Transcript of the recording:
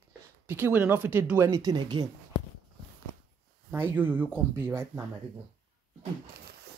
Pikin wey dem no fit take do anything again. Na Yoyoyo come be right now, my people.